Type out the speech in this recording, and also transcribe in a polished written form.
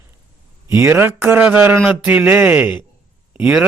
இறக்கிற தருணத்திலே.